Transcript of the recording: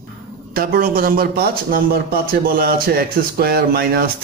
তারপর অঙ্ক number 5। Number 5-এ বলা আছে x square minus